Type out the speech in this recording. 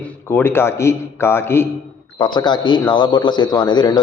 కోడి కాకి, కాకి, పచ్చకాకి, నల్లబొట్ల సేతువ అనేది రెండో.